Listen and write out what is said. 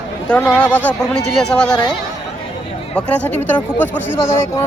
मित्रांनो, हा बाजार परभणी जिल्ह्याचा बाजार आहे. बकऱ्यासाठी मित्रांनो खूपच प्रसिद्ध बाजार आहे. कोणाला.